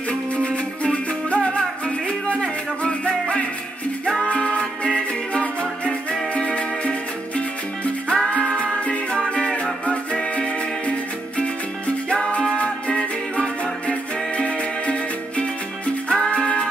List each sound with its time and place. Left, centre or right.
0.1 s music: left